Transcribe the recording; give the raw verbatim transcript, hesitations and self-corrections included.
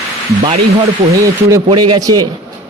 বাড়িঘর ভেঙে চুড়ে পড়ে গেছে।